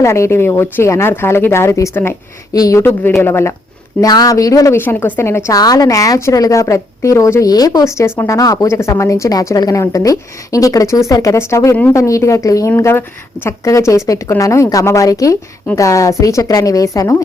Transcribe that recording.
అనేటివి వచ్చి అనర్థాలకి దారి తీస్తున్నాయి ఈ యూట్యూబ్ వీడియోల వల్ల. నా వీడియోల విషయానికి వస్తే నేను చాలా న్యాచురల్గా ప్రతిరోజు ఏ పోస్ట్ చేసుకుంటానో ఆ పూజకు సంబంధించి న్యాచురల్గానే ఉంటుంది. ఇంక ఇక్కడ చూసారు కదా, స్టవ్ ఎంత నీట్గా క్లీన్గా చక్కగా చేసి పెట్టుకున్నాను. ఇంకా అమ్మవారికి ఇంకా శ్రీచక్రాన్ని వేశాను.